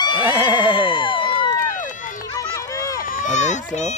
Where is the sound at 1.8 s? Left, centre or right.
Left.